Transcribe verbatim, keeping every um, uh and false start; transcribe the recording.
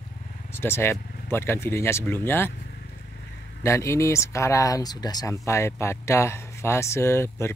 Sudah saya buatkan videonya sebelumnya. Dan ini sekarang sudah sampai pada fase ber.